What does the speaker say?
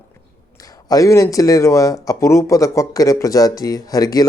ಅಳಿವಿನಂಚಿನಲ್ಲಿರುವ ಅಪರೂಪದ ಕೊಕ್ಕರೆ ಪ್ರಜಾತಿ ಹರ್ಗಿಲ.